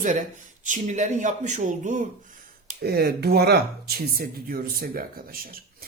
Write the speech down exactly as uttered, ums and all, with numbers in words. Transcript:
Üzere Çinlilerin yapmış olduğu e, duvara Çin Seddi diyoruz sevgili arkadaşlar.